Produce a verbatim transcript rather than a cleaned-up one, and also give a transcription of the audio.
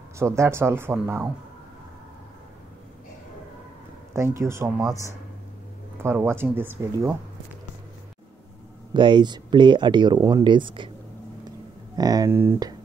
So that's all for now. Thank you so much for watching this video. Guys, play at your own risk and.